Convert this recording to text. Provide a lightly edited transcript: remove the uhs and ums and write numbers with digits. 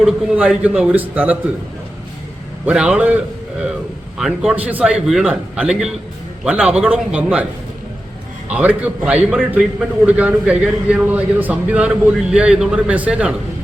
കൊടുക്കുന്നതായിരിക്കുന്ന ഒരു സ്ഥലത്ത് ഒരാള് അൺകോൺഷ്യസ് ആയി വീണാൽ അല്ലെങ്കിൽ വല്ല അപകടവും വന്നാൽ അവർക്ക് പ്രൈമറി ട്രീറ്റ്മെന്റ് കൊടുക്കാനും കൈകാര്യം ചെയ്യാനുള്ളതായിരിക്കുന്ന സംവിധാനം പോലും ഇല്ല എന്നുള്ളൊരു മെസ്സേജാണ്.